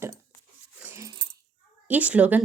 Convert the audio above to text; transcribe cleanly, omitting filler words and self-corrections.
ಈ ಸ್ಲೋಗನ್.